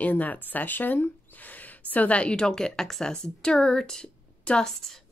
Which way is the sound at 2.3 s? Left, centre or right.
Centre.